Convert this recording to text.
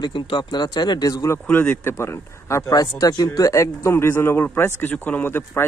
কিন্তু আপনারা চাইলে ড্রেসগুলো খুলে দেখতে পারেন। আর প্রাইসটা কিন্তু একদম রিজনেবল প্রাইস, কিছুক্ষণের মধ্যে প্রাইস।